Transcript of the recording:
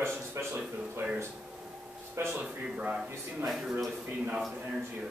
Question, especially for the players, especially for you, Brock. You seem like you're really feeding off the energy of